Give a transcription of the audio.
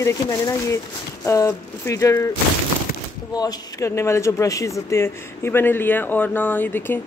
देखिए मैंने ना ये फीडर वॉश करने वाले जो ब्रशेज़ होते हैं ये मैंने लिया है। और ना ये देखें।